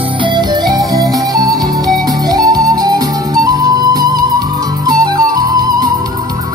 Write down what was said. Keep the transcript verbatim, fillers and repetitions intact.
(no speech)